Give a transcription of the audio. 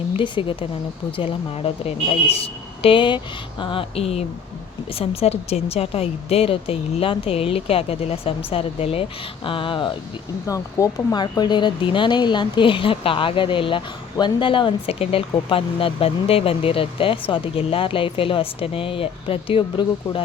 ನೆಮ್ಮದಿ ಸಿಗುತ್ತೆ ನಾನು ಪೂಜೆ ಎಲ್ಲ ಮಾಡೋದ್ರಿಂದ. ಎಷ್ಟೇ ಈ ಸಂಸಾರದ ಜಂಜಾಟ ಇದ್ದೇ ಇರುತ್ತೆ, ಇಲ್ಲ ಅಂತ ಹೇಳಲಿಕ್ಕೆ ಆಗೋದಿಲ್ಲ. ಸಂಸಾರದಲ್ಲಿ ನಾವು ಕೋಪ ಮಾಡ್ಕೊಳ್ಳದೆ ಇರೋ ದಿನವೇ ಇಲ್ಲ ಅಂತ ಹೇಳೋಕ್ಕಾಗೋದೇ ಇಲ್ಲ. ಒಂದಲ್ಲ ಒಂದು ಸೆಕೆಂಡಲ್ಲಿ ಕೋಪ ಅನ್ನೋದು ಬಂದೇ ಬಂದಿರುತ್ತೆ. ಸೊ ಅದು ಎಲ್ಲರ ಲೈಫಲ್ಲೂ ಅಷ್ಟೇ, ಪ್ರತಿಯೊಬ್ಬರಿಗೂ ಕೂಡ.